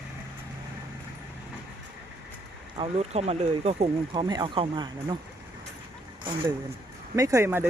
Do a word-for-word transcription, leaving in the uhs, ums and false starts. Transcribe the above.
เอารถเข้ามาเลยก็คงเขาไม่เอาเข้ามาแล้วเนาะ ต้องเดิน ไม่เคยมาเดิน